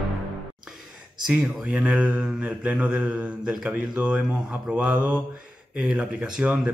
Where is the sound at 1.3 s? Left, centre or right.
Centre.